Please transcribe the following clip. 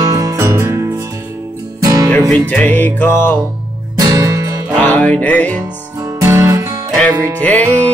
You can take all the lightness, everything.